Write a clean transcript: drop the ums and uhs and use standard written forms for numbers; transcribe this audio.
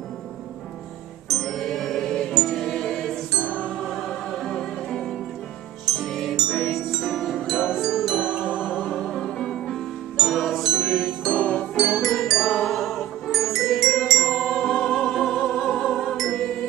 Fate is kind. She brings to those who love the sweet fulfillment of her secret longing.